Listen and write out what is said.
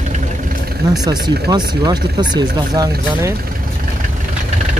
935 38 13 занг бизанед.